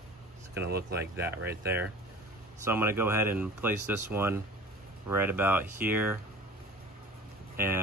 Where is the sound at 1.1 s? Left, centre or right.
Centre.